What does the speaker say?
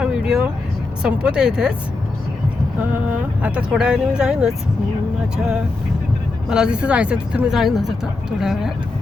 Video संपवते इथेच. आता थोड्या वेळाने मी जाईनच, मला जिथं जायचं तिथं मी जाईनच आता थोड्या वेळात.